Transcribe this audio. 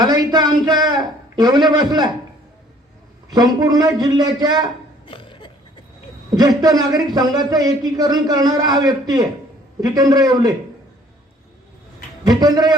मला इथं आमचा येवले बसलाय, संपूर्ण जिल्ह्याच्या ज्येष्ठ नागरिक संघाचं एकीकरण करणारा हा व्यक्ती आहे जितेंद्र येवले. जितेंद्र.